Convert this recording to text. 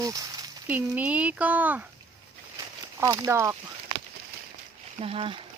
กิ่งนี้ก็ ออกดอก นะคะ